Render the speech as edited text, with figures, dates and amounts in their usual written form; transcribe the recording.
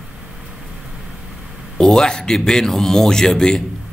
وواحدة بينهم موجبة.